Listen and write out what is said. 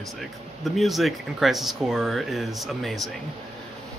The music in Crisis Core is amazing.